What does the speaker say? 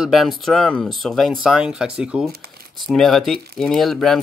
Bemstrom sur 25, fait que c'est cool. Petit numéroté Emil.